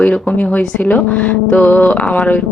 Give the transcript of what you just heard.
এরকমই হয়েছিল। তো আমার ওই।